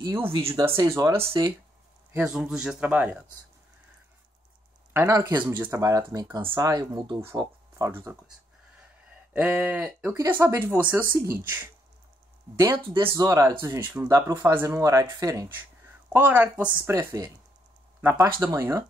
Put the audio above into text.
E o vídeo das 6 horas ser resumo dos dias trabalhados. Aí na hora que resumo dos dias trabalhados também cansar, eu mudo o foco, falo de outra coisa. Eu queria saber de você o seguinte. Dentro desses horários, gente, que não dá pra eu fazer num horário diferente. Qual horário que vocês preferem? Na parte da manhã,